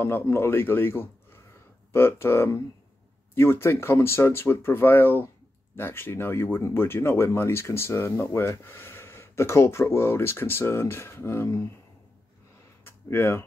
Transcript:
I'm not a legal eagle. But you would think common sense would prevail. Actually, no, you wouldn't, would you? Not where money's concerned, not where the corporate world is concerned. Yeah.